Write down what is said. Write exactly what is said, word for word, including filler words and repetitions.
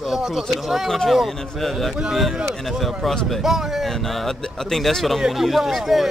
Uh, prove to the whole country in the N F L that I could be an N F L prospect, and uh, I, th I think that's what I'm gonna use this for.